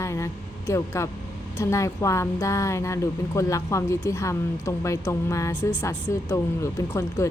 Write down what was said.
นะ เกี่ยวกับทนายความได้นะ หรือเป็นคนรักความยุติธรรมตรงไปตรงมาซื่อสัตย์ซื่อตรง หรือเป็นคนเกิด